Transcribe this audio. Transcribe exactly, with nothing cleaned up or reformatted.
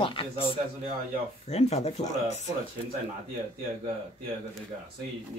接收，但是的话要 Grandfather 付了 clocks. 付了钱再拿第二第二个第二个这个，所以你。